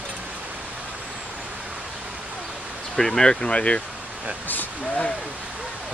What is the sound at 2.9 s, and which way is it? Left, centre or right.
Speech, centre.